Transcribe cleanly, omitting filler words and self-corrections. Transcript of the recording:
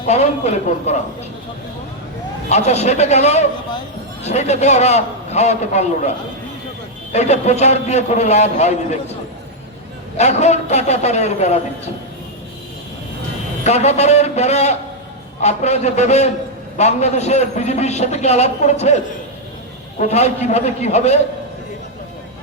কলঙ্ক লেপন করা হচ্ছে। আচ্ছা, সেটা গেল, সেটাতে ওরা খাওয়াতে পারলো না, এইটা প্রচার দিয়ে কোনো লাভ হয়নি দেখছে। এখন কাঁটাতারের বেড়া দিচ্ছে। কাঁটাতারের বেড়া আপনারা যে দেবেন, বাংলাদেশের বিজেপির সাথে কি আলাপ করেছেন? কোথায় কিভাবে কি হবে?